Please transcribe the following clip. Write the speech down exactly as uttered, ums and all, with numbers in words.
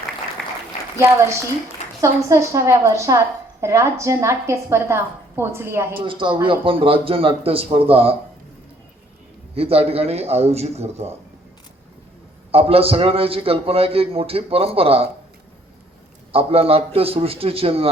यावर्षी चौसष्टाव्या वर्षात राज्य नाट्य स्पर्धा पोहोचली आहे. चौसष्टावी आपण राज्य नाट्य स्पर्धा ही त्या ठिकाणी आयोजित करतो आहोत. आपल्या सगळ्यांना याची कल्पना आहे की एक मोठी परंपरा आपल्या नाट्यसृष्टीची.